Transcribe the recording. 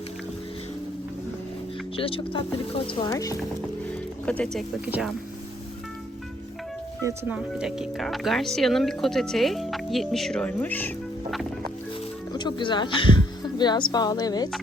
Şurada çok tatlı bir kot var. Kot etek bakacağım. Fiyatına bir dakika. Garcia'nın bir kot eteği 70 euroymuş. Bu çok güzel. Biraz pahalı, evet.